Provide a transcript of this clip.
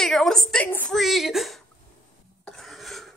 I want to sting free!